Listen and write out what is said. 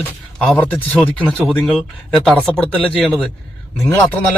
ആവർത്തിച്ച് ചോദിക്കുന്ന ചോദ്യങ്ങൾ തടസ്സപ്പെടുത്തല്ലേ ചെയ്യേണ്ടത്. നിങ്ങൾ അത്ര നല്ല.